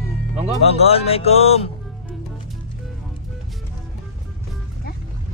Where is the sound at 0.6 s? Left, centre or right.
Centre.